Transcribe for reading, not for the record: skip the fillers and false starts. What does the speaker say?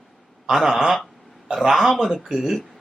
ஆனா ராமனுக்கு